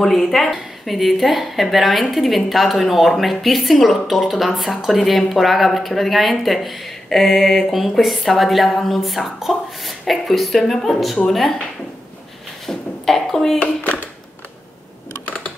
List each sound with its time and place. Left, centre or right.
0.0 s a woman's voice: centre
12.6 s a sound: centre
13.6 s a child's voice: left